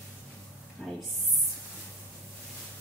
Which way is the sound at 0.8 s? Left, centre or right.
Centre.